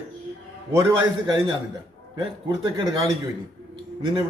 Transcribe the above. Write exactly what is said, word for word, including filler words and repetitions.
ഒരു വയസ്സ് കഴിഞ്ഞാ നിന്റെ ഏ കുരുത്തക്കേട് കാണിക്കൂ ഇനി നിന്നെ.